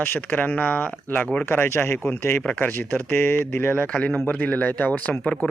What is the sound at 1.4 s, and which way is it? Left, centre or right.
Speech, left.